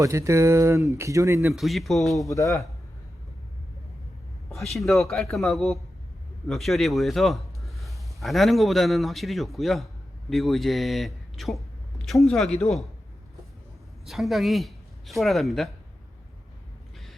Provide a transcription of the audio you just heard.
어쨌든 기존에 있는 부직포보다 훨씬 더 깔끔하고 럭셔리해 보여서 안 하는 것보다는 확실히 좋고요. 그리고 이제 청소하기도 상당히 수월하답니다.